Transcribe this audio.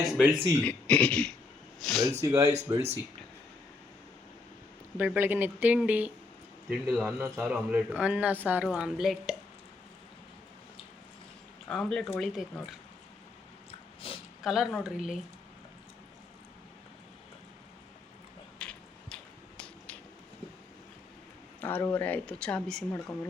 ಬೆಳೆಸಿ ಬೆಳೆಸಿ ಗಾಯ್ಸ್, ಬೆಳೆಸಿ. ಬೆಳಗ್ಗೆ ತಿಂಡಿ. ತಿಂಡಿಲ್ಲ, ಅನ್ನ ಸಾರು ಆಮ್ಲೆಟ್. ಅನ್ನ ಸಾರು ಆಮ್ಲೆಟ್. ಆಮ್ಲೆಟ್ ಹೊಳಿತೈತೆ ನೋಡ್ರಿ, ಕಲರ್ ನೋಡ್ರಿ ಇಲ್ಲಿ. 6:30 ಆಯಿತು, ಚಹಾ ಬಿಸಿ ಮಾಡ್ಕೊಂಬರು.